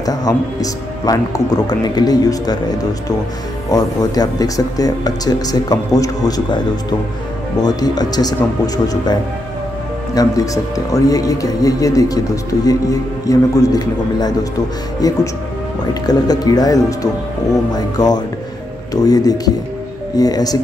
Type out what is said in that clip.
था, हम इस प्लांट को ग्रो करने के लिए यूज़ कर रहे हैं दोस्तों। और बहुत ही आप देख सकते हैं अच्छे से कंपोस्ट हो चुका है दोस्तों, बहुत ही अच्छे से कंपोस्ट हो चुका है, आप देख सकते हैं। और ये क्या है, ये देखिए दोस्तों, ये हमें कुछ देखने को मिला है दोस्तों। ये कुछ वाइट कलर का कीड़ा है दोस्तों। ओ my God. तो ये देखिए, ये ऐसे।